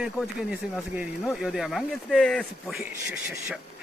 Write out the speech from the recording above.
高知県に住みます芸人の淀屋満月です。ブヒシュッシュッシュ。